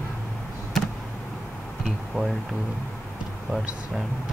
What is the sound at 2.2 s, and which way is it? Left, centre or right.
Speech, centre.